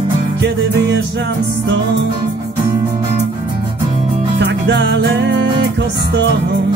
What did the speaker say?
Kiedy wyjeżdżam stąd, tak daleko stąd.